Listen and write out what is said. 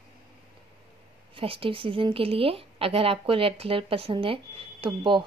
Festive season के लिए अगर आपको रेड कलर पसंद है तो बहुत।